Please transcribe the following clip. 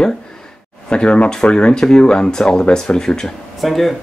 Thank you very much for your interview and all the best for the future. Thank you.